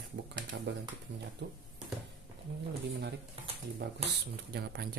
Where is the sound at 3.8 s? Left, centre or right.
Right.